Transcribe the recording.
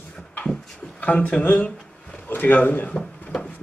칸트는 어떻게 하느냐?